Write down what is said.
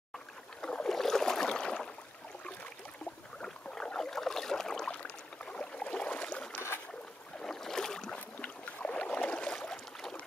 (no speech)